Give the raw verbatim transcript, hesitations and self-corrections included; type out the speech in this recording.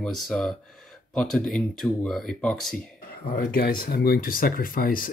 Was uh, potted into uh, epoxy. Alright guys, I'm going to sacrifice.